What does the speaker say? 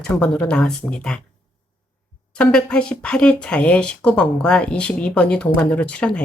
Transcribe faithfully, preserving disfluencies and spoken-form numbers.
천 번으로 나왔습니다. 천백팔십팔 회차에 십구 번과 이십이 번이 동반으로 출연하였습니다.